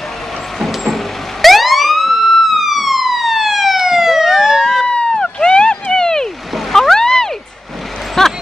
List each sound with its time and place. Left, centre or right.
0.6 s vehicle: centre
0.9 s emergency vehicle: centre
4.8 s police car: left
6.5 s a sound: centre